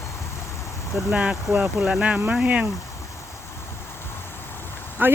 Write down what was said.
จนนากลัวพุ่นละน้ำมาแห้ง